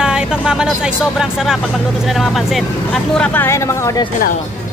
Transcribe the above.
Itong Mama Lods ay sobrang sarap pag magluto sila ng mga pansit. At mura pa, ayan ang mga orders nila. Oh.